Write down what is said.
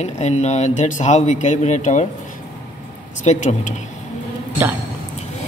And that's how we calibrate our spectrometer. Start.